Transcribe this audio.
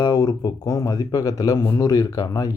உறுப்புக்கும் மதிப்பகத்தில் 300 இருக்கான்னா.